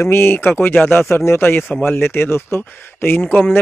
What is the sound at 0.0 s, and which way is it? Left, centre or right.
Speech, left.